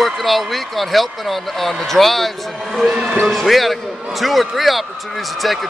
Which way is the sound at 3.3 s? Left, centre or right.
Centre.